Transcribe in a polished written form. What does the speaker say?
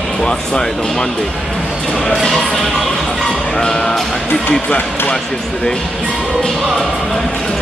What I started on Monday. I did do back twice yesterday.